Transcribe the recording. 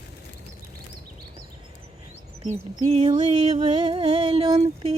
Під білий вельон.